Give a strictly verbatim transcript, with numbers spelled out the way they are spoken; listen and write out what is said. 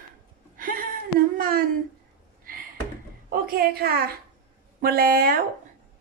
น้ำมัน โอเคค่ะ หมดแล้ว